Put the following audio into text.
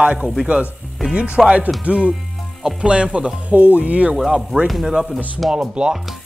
Cycle, because if you try to do a plan for the whole year without breaking it up into smaller blocks,